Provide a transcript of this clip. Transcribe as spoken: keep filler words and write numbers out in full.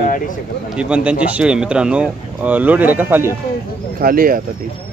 ती पण त्यांची शेळी मित्रांनो. लोडेड आहे का खाली? खाली आहे आता ती.